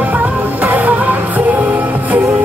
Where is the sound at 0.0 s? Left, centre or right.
Right.